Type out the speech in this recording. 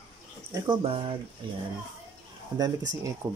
Eco bag. Ayan. Ang dami kasing eco